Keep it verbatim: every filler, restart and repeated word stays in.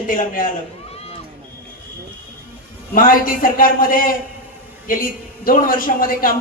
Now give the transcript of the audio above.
जनतेला मिळालं. महायुती सरकारमध्ये गेली दोन वर्षामध्ये काम.